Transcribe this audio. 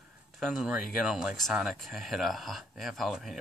Depends on where you get them. Like Sonic, I had a they have jalapeno.